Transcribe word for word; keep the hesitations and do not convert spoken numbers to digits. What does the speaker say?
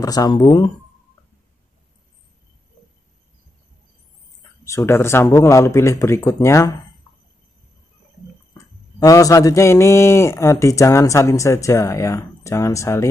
Tersambung. Sudah tersambung, lalu pilih berikutnya. Eh, selanjutnya ini eh, di jangan salin saja ya, jangan salin.